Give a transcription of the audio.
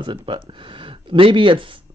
But maybe it's.